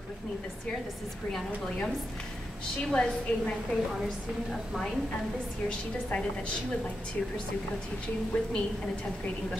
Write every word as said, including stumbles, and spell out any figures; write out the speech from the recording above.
With me this year, this is Brianna Williams. She was a ninth grade honors student of mine, and this year she decided that she would like to pursue co-teaching with me in a tenth grade English.